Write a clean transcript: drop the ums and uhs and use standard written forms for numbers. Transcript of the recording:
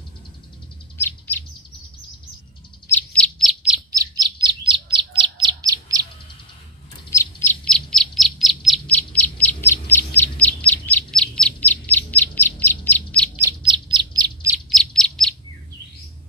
(no speech)